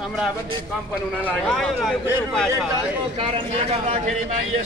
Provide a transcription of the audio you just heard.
अमरावती कम्पन हुन लाग्यो। कारणले गर्दाखेरिमा।